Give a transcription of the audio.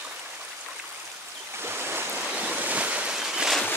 (no speech)